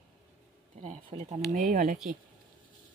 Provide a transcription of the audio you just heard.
Peraí, a folha tá no meio, olha aqui.